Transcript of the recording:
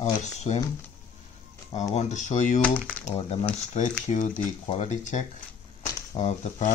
Our SWIM. I want to show you or demonstrate you the quality check of the product.